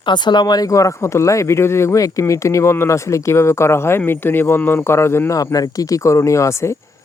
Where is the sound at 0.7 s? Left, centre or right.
Left.